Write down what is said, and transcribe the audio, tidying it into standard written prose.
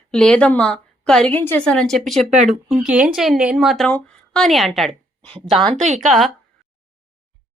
లేదమ్మా, కరిగించేశానని చెప్పి చెప్పాడు, ఇంకేం చేయను నేను మాత్రం అని అంటాడు. దాంతో ఇక.